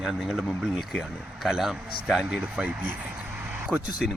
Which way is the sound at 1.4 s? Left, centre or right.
Centre.